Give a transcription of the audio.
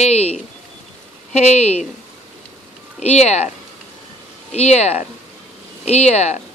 Hair, hair, ear, ear, ear.